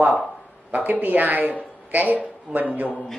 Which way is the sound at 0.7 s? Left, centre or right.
Right.